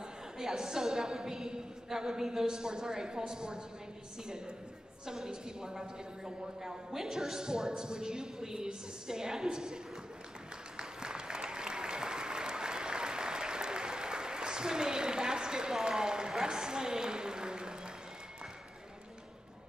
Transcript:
Yes, so that would be those sports. All right, fall sports, you may be seated. Some of these people are about to get a real workout. Winter sports, would you please stand? Swimming, basketball, wrestling.